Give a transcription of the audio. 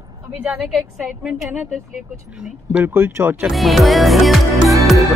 अभी जाने का एक्साइटमेंट है ना, तो इसलिए कुछ भी नहीं। बिल्कुल चौचक मजा आ रहा है।